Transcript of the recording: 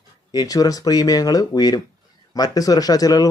Insurance പ്രീമിയങ്ങൾ ഉയരും. മറ്റ് സുരക്ഷാ ചെലവുകൾ.